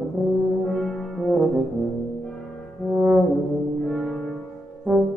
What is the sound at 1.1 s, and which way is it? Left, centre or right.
Brass instrument, centre.